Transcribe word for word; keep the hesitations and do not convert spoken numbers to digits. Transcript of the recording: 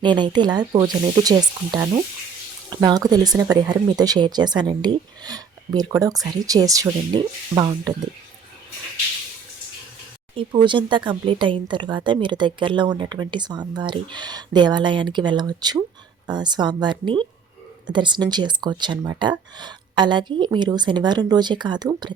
నేనైతే ఇలా పూజ అనేది చేసుకుంటాను. నాకు తెలిసిన పరిహారం మీతో షేర్ చేశానండి. మీరు కూడా ఒకసారి చేసి చూడండి, బాగుంటుంది. ఈ పూజ అంతా కంప్లీట్ అయిన తర్వాత మీరు దగ్గరలో ఉన్నటువంటి స్వామివారి దేవాలయానికి వెళ్ళవచ్చు, స్వామివారిని దర్శనం చేసుకోవచ్చు అనమాట. అలాగే మీరు శనివారం రోజే కాదు,